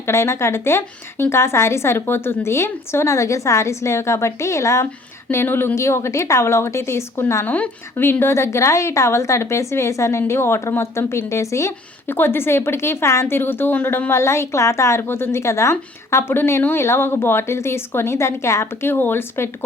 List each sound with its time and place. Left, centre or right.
0.0 s a woman's voice: left
5.3 s a woman's voice: left
5.7 s a woman's voice: left
7.4 s speech: left
8.2 s a woman's voice: left
12.0 s a woman's voice: left
15.0 s a woman's voice: left